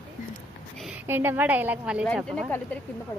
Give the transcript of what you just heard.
ఏంటమ్మా డైలాగ్ మళ్ళీ చెప్పవా? వెంటనే కళ్ళు తిరిగి కింద.